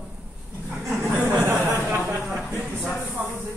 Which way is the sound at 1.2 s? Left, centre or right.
Right.